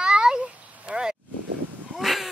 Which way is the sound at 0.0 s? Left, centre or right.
Centre.